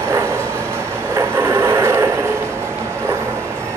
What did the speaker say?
(no speech)